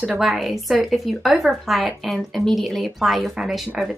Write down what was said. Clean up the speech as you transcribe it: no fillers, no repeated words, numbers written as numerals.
It away. So if you over apply it and immediately apply your foundation over